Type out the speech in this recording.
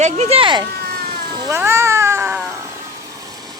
দেখবি যে।